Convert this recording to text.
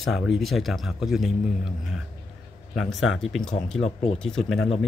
สาวรีย์พิชัยดาบหักก็อยู่ในเมืองฮะ หลังสาที่เป็นของที่เราโปรดที่สุดไม่นั้นเราไม่